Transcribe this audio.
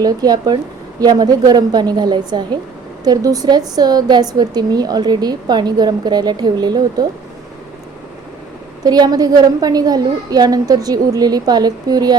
की आपण यामध्ये गरम पाणी घालायचं आहे. तर दुसऱ्याच गॅसवरती मी ऑलरेडी पाणी गरम करायला ठेवलेलं होतं. तर यामध्ये गरम पाणी घालू. यानंतर जी उरलेली पालक प्युरी.